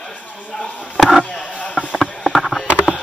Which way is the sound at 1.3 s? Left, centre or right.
Left.